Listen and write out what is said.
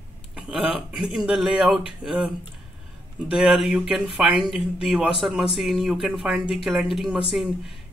In the layout, there you can find the washer machine, you can find the calendering machine.